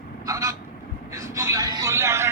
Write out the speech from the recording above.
Facebook live করলে আপনার।